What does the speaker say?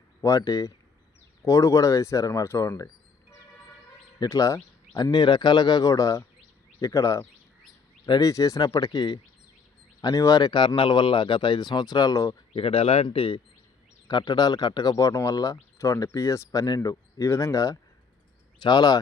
వాటి కోడ్ కూడా వేశారన్నమాట. చూడండి, ఇట్లా అన్ని రకాలుగా కూడా ఇక్కడ రెడీ చేసినప్పటికీ అనివార్య కారణాల వల్ల గత 5 సంవత్సరాల్లో ఇక్కడ ఎలాంటి కట్టడాలు కట్టకపోవడం వల్ల చూడండి PS 12 ఈ విధంగా చాలా.